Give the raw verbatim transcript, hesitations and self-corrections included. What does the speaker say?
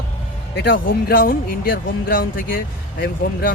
এটা home ground, ইন্ডিয়ার home ground থেকে, হোম গ্রাউন্ড।